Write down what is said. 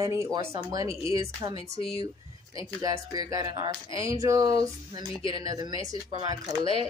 Or some money is coming to you. Thank you guys, Spirit God and Archangels. Let me get another message for my Colette.